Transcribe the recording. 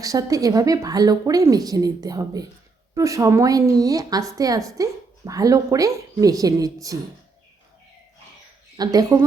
একসাথে এভাবে ভালো করে মেখে নিতে হবে। একটু সময় নিয়ে আস্তে আস্তে ভালো করে মেখে নিচ্ছি। আর দেখো।